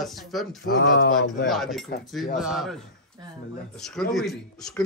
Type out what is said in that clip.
السفه مدفونة، تبارك الله عليكم. تينا شكون؟